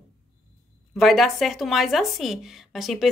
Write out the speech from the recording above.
Vai dar certo mais assim. Mas tem